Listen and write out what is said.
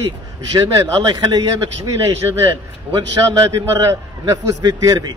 جمال، الله يخلي ايامك جميلة يا جمال، وان شاء الله هذه المرة نفوز بالديربي.